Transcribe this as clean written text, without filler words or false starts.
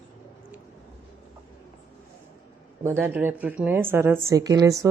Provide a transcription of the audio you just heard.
બધા ડ્રાયફ્રૂટને સરસ શેકી લેશું.